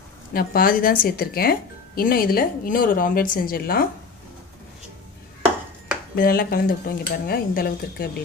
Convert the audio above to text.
நான் பாதி தான் சேர்த்துருக்கேன். இன்னும் இதில் இன்னொரு ஆம்லேட் செஞ்சிடலாம். இது நல்லா கலந்து விட்டோம். இங்கே பாருங்கள், இந்த அளவுக்கு இருக்குது.